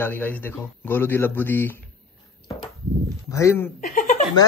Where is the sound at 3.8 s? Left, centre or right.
Left.